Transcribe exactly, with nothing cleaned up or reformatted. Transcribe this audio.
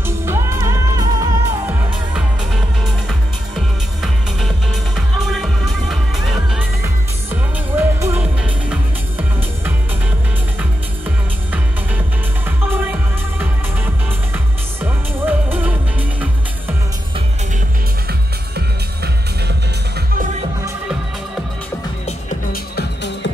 Somewhere will we. Somewhere will we.